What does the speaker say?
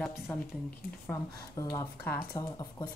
Up something cute from Love Carter. Of course,